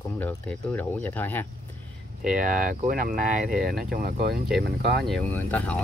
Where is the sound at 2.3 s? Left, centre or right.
Right.